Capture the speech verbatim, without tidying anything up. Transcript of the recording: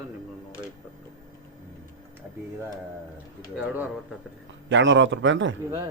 ನಿಮ್ಮ ನೂರ ಇಪ್ಪತ್ತು. ಅಭಿ ಇದ ಇದು. ಎರಡು ಅರವತ್ತು ರೀ. ಎರಡು ನೂರ ಅರವತ್ತು ರೂಪಾಯಿ ಏನು ರೀ? ಇದ.